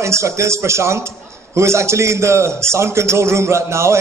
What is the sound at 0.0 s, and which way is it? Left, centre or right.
A man's voice, right.